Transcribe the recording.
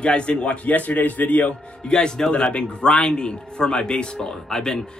You guys didn't watch yesterday's video. You guys know that I've been grinding for my baseball. I've been